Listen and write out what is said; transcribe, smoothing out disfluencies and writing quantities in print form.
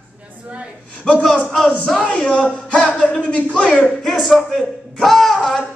That's right. Because Uzziah had, let me be clear, here's something. God